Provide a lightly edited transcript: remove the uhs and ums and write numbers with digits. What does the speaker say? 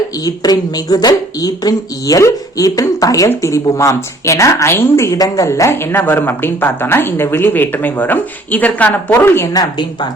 ஈற்றின் மிகுதல், ஈற்றின் இயல், ஈற்றின் பயல் திரிபுமாம் என 5 இடங்கள்ல என்ன வரும் அப்படின்னு பார்த்தோம்னா இந்த விழி வேற்றுமை வரும். இதற்கான பொருள் என்ன அப்படின்னு.